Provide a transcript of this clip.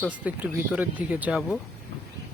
আস্তে একটু ভিতরের দিকে যাব।